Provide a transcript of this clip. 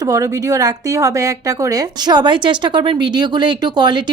বড় ভিডিও রাখতেই হবে একটা করে। সবাই চেষ্টা করবেন ভিডিওগুলো একটু কোয়ালিটি।